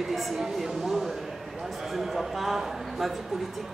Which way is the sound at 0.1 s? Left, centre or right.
Centre.